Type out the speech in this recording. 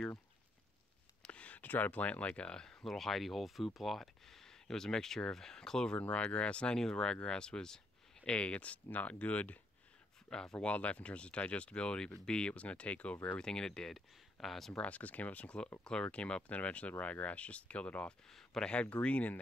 Here to try to plant like a little hidey hole food plot. It was a mixture of clover and ryegrass, and I knew the ryegrass was A, it's not good for wildlife in terms of digestibility, but B, it was going to take over everything, and it did. Some brassicas came up, some clover came up, and then eventually the ryegrass just killed it off. But I had green in